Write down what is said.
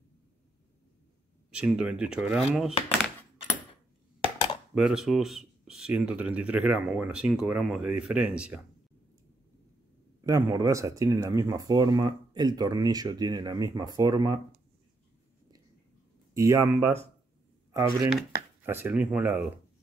128 gramos versus 133 gramos, bueno, 5 gramos de diferencia. Las mordazas tienen la misma forma, el tornillo tiene la misma forma y ambas abren hacia el mismo lado.